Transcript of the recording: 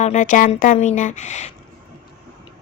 আমরা জানতামই না।